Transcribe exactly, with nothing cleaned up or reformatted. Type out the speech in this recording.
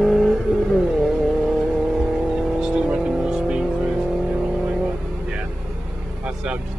I still reckon more speed through here on the way back. Yeah. That's I'm just.